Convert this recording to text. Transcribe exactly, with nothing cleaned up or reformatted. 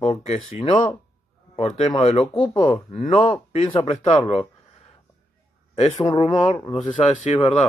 Porque si no, por tema de los cupos, no piensa prestarlo. Es un rumor, no se sabe si es verdad.